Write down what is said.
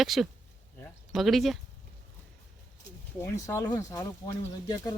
શું બગડી જાય? પોણી સારું હોય ને, સારું પાણી જગ્યા કરો.